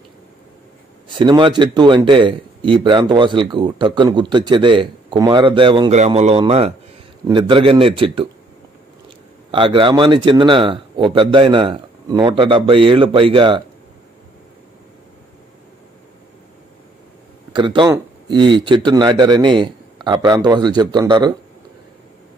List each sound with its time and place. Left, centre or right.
1.0 s a man's voice: centre
9.5 s a man's voice: centre
17.6 s speech: centre